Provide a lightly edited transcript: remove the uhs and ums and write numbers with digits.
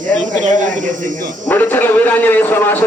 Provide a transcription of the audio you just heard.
Mudicherla Veeranjaneya Swamy.